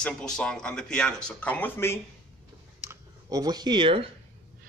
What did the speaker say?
Simple song on the piano. So come with me over here.